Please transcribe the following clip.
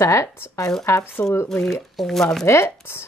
Set. I absolutely love it.